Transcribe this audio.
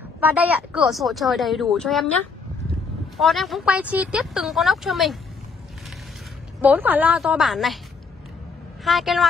Và đây ạ, cửa sổ trời đầy đủ cho em nhé. Còn em cũng quay chi tiết từng con ốc cho mình. 4 quả loa to bản này, hai cái loa.